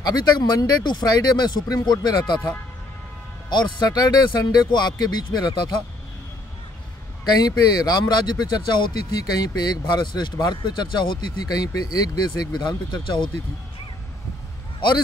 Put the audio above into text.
अभी तक Monday to Friday मैं सुप्रीम कोर्ट में रहता था और सैटरडे संडे को आपके बीच में रहता था। कहीं पे राम राज्य पे चर्चा होती थी, कहीं पे एक भारत श्रेष्ठ भारत पे चर्चा होती थी, कहीं पे एक देश एक विधान पे चर्चा होती थी। और